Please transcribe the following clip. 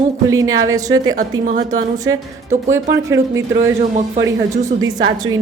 ખુલીને આવે છે તે અતિ મહત્વનું છે. તો કોઈ પણ ખેડૂત મિત્રોએ જો મગફળી હજુ સુધી સાચવી